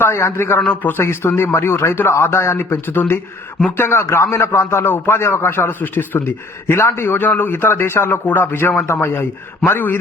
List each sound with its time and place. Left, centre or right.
0.0 s speech: left
0.7 s speech: left
0.9 s speech: left